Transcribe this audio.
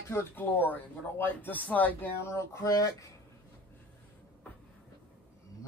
To its glory. I'm going to wipe this side down real quick.